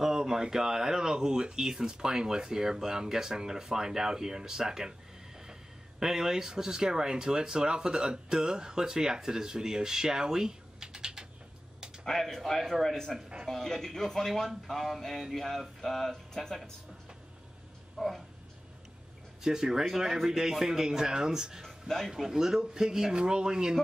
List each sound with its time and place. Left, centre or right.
0.0 s speech: centre
12.0 s speech: centre
17.9 s speech: centre
19.4 s speech: centre
21.6 s a sound: centre
22.1 s speech: centre